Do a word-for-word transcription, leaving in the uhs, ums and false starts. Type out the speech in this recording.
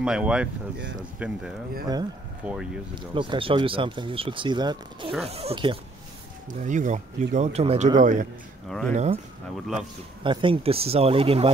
My wife has, Yeah. has been there Yeah. Yeah. like four years ago. Look, I show you like that. something. You should see that. Sure. Look here. There you go. You go to Medjugorje. All right. You know? I would love to. I think this is Our Lady inviting.